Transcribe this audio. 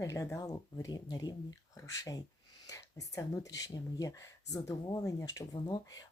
Виглядало на рівні грошей. Ось це внутрішнє моє задоволення, щоб воно